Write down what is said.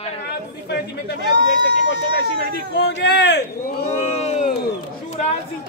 Diferentemente da minha direita, quem gostou das rimas de Kong? Jurados.